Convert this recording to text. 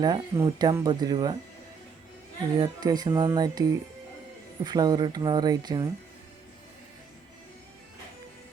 150 രൂപ. ഇത് അത്യാവശ്യം നന്നായിട്ട് ഫ്ലവർ കിട്ടുന്ന വെറൈറ്റിയാണ്.